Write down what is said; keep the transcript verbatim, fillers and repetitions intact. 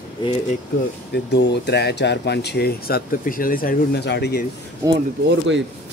एह् इक ते दो त्रै चार पंज छे सत्त, पिछले आह्ली साइड बी उड्डना स्टार्ट होई गेदी। हून होर कोई।